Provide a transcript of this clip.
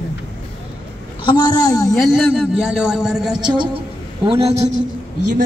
አማራ የለም ያለው አንዳርጋቸው እውነቱን።